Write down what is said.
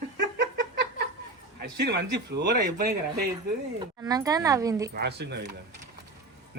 అశ్విని మంచి ఫ్లోర్ అయిపోయి కదా, అదే అవుతుంది. అన్నాక నవ్వింది. లాస్ట్ నవ్విందా?